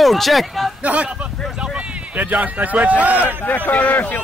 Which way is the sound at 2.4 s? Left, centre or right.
Right.